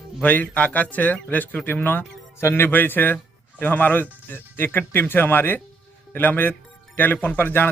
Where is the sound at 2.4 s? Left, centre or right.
Left.